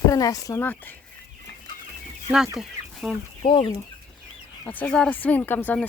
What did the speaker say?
Принесла, нате. Нате, вон, повно. А це зараз свинкам занесу.